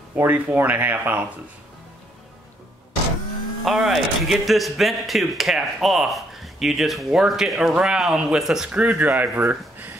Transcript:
44.5 ounces. Alright, to get this vent tube cap off, you just work it around with a screwdriver.